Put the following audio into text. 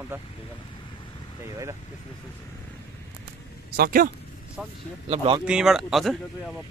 अन्त त्यही हो है त। सक्यो ल भ्लग तिमीबाट। हजुर।